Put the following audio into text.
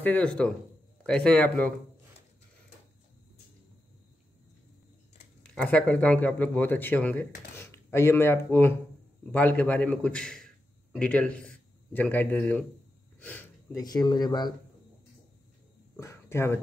नमस्ते दोस्तों, कैसे हैं आप लोग? आशा करता हूं कि आप लोग बहुत अच्छे होंगे। आइए मैं आपको बाल के बारे में कुछ डिटेल्स जानकारी दे दूँ। देखिए मेरे बाल क्या बताऊँ।